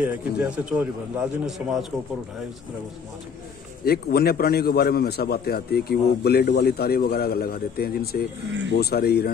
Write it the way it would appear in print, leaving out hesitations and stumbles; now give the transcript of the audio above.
है कि जैसे चौधरी भजनलाल जी ने समाज को ऊपर उठाया, उस तरह वो समाज को। एक वन्य प्राणियों के बारे में हमेशा बातें आती है कि वो ब्लेड वाली तारे वगैरह लगा देते हैं जिनसे बहुत सारे हिरण।